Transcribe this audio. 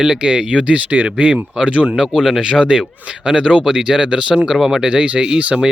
એટલે કે યુધિષ્ઠિર, ભીમ, અર્જુન, નકુલ અને સહદેવ અને દ્રૌપદી જ્યારે દર્શન કરવા માટે જાય છે એ સમયે.